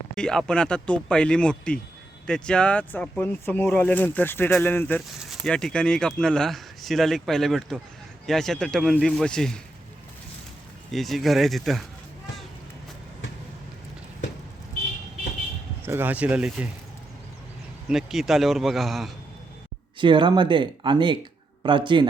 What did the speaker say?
आपण आता तोफ पाहिली मोठी, त्याच्याच आपण समोर आल्यानंतर, स्ट्रेट आल्यानंतर या ठिकाणी एक आपल्याला शिलालेख पाहायला भेटतो. या अशा तटबंदी बशी याची घर आहे तिथं सगळं हा शिलालेख आहे. नक्की इथं आल्यावर बघा हा. शहरामध्ये अनेक प्राचीन.